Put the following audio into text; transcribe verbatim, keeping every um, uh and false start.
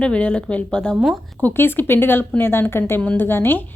వీడియోలోకి వెళ్ళిపోదాము. కుకీస్కి పిండి కలుపుకునే దానికంటే ముందుగానే